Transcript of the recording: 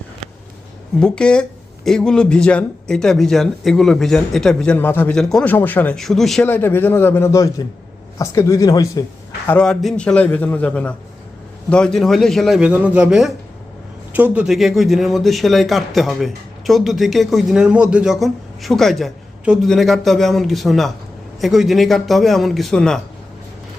বুকে এগুলো ভিজান, এটা ভিজান, এগুলো ভিজান, এটা ভিজান, মাথা ভিজান, কোনো সমস্যা নেই। শুধু সেলাইটা ভেজানো যাবে না 10 দিন। আজকে 2 দিন হয়েছে, আরও 8 দিন সেলাই ভেজানো যাবে না। 10 দিন হলে সেলাই ভেজানো যাবে। 14 থেকে 21 দিনের মধ্যে সেলাই কাটতে হবে। 14 থেকে 21 দিনের মধ্যে যখন শুকায় যায়, 14 দিনে কাটতে হবে এমন কিছু না, 21 দিনে কাটতে হবে এমন কিছু না।